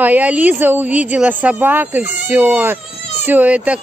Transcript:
А Лиза увидела собак, и все. Все, это.